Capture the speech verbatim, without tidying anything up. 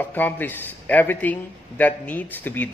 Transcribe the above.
Accomplish everything that needs to be.